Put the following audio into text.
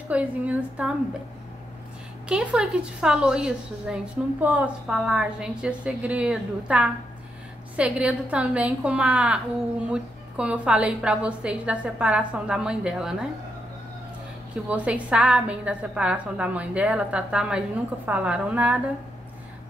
Coisinhas também. Quem foi que te falou isso, gente? Não posso falar, gente, é segredo, tá? Segredo também, como eu falei pra vocês da separação da mãe dela, né? Que vocês sabem da separação da mãe dela, tá, mas nunca falaram nada.